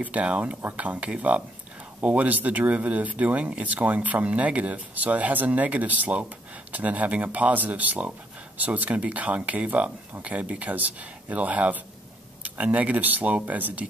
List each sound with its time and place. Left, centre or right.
0.0 s speech: right